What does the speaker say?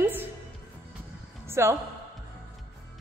So.